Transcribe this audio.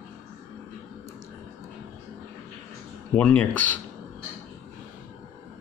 1x.